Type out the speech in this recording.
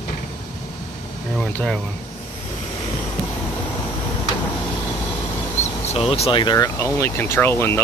There went that one. So it looks like they're only controlling